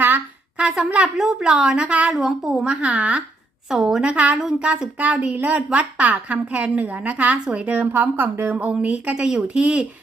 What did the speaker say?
ค่ะสำหรับรูปหล่อนะคะ หลวงปู่มหาโสนะคะ รุ่น 99 ดีเลิศวัดป่าคำแคนเหนือนะคะ สวยเดิมพร้อมกล่องเดิมองค์นี้ก็จะอยู่ที่